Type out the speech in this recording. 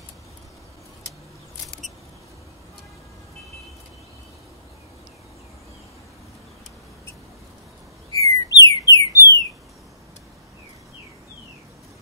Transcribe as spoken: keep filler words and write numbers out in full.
(no speech)